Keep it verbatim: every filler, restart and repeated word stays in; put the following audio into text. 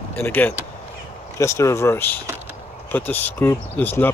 And again, just the reverse. Put the screw, this nut.